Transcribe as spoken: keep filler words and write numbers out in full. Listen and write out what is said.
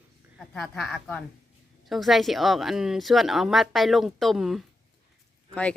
ทาทาก่อน สงสัยสิออกอันส่วนออกมาไปลงต้ม คอย